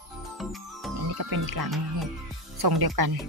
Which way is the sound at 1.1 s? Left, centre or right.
Right.